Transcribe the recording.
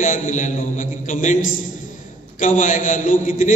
प्यार मिला है लोगों का कि कमेंट्स कब आएगा, लोग इतने।